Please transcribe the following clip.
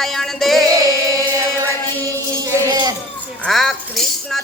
દેવની જય. આ કૃષ્ણ.